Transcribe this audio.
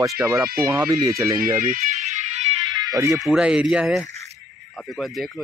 Watch tower, आपको वहाँ भी लिए चलेंगे अभी। और ये पूरा एरिया है, आप एक बार देख लो।